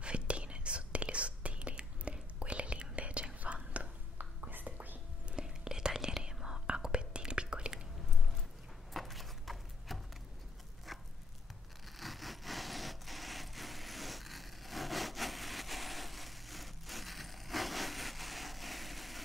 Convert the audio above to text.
Fettine sottili sottili, quelle lì invece in fondo, queste qui, le taglieremo a cubettini piccolini.